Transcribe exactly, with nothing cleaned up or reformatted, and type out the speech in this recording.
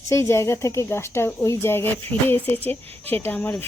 সেই জায়গা থেকে গাছটা ওই জায়গায় ফিরে এসেছে, সেটা আমার।